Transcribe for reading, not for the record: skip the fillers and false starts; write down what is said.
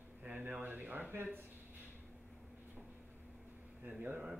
And now under the armpits. And the other armpit.